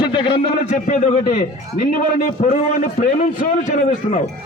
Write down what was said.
గ్రంథంలో చెప్పేది ఒకటి, నిన్ను వల్ల నీ పొరుగు వాడిని ప్రేమించు అని సెలవిస్తున్నావు.